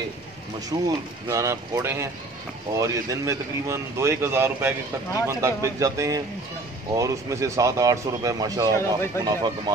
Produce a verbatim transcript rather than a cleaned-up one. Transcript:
मशहूर जो है ना पकौड़े हैं और ये दिन में तकरीबन दो एक हज़ार रुपए के तकरीबन तक बिक जाते हैं और उसमें से सात आठ सौ रुपये माशा मुनाफा कमा।